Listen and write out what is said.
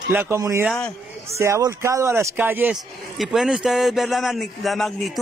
La comunidad se ha volcado a las calles y pueden ustedes ver la magnitud.